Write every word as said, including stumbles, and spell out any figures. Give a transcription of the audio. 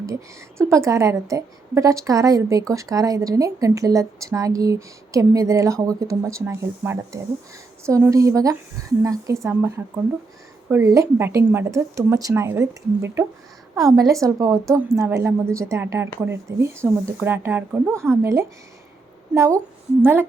ಸ್ವಲ್ಪ ಖಾರ ಇರುತ್ತೆ, ಬಟ್ ಅಷ್ಟು ಖಾರ ಇರಬೇಕು. ಅಷ್ಟು ಖಾರ ಇದ್ರೇ ಗಂಟಲೆಲ್ಲ ಚೆನ್ನಾಗಿ ಕೆಮ್ಮಿದ್ರೆಲ್ಲ ಹೋಗೋಕ್ಕೆ ತುಂಬ ಚೆನ್ನಾಗಿ ಹೆಲ್ಪ್ ಮಾಡುತ್ತೆ ಅದು. ಸೊ ನೋಡಿ, ಇವಾಗ ಅನ್ನಕ್ಕೆ ಸಾಂಬಾರು ಹಾಕ್ಕೊಂಡು ಒಳ್ಳೆ ಬ್ಯಾಟಿಂಗ್ ಮಾಡೋದು ತುಂಬ ಚೆನ್ನಾಗಿದೆ. ತಿಂದ್ಬಿಟ್ಟು ಆಮೇಲೆ ಸ್ವಲ್ಪ ಹೊತ್ತು ನಾವೆಲ್ಲ ಮುದ್ದು ಜೊತೆ ಆಟ ಆಡ್ಕೊಂಡಿರ್ತೀವಿ. ಸೊ ಮುದ್ದು ಕೂಡ ಆಟ ಆಡಿಕೊಂಡು ಆಮೇಲೆ ನಾವು ಮಲಗ್ತೀವಿ.